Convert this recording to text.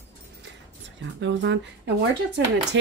So we got those on. And we're just going to take